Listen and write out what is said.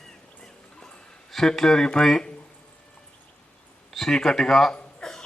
చెట్లు ఎరిగిపోయి చీకటిగా.